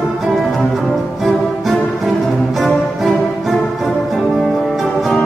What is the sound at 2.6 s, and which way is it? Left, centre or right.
Music, centre.